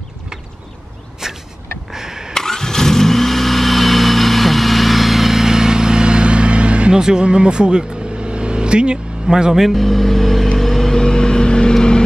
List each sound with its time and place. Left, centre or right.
1.2 s a sound: centre
2.3 s vehicle: centre; by 7.0 s right
7.0 s speech: centre
10.6 s vehicle: centre